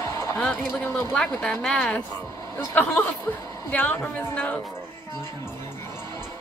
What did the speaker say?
He looking a little black with that mask. It's almost down from his nose. Looking a little black.